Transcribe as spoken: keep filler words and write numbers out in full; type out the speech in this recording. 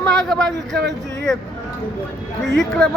माग मागे करायची एक इकडं.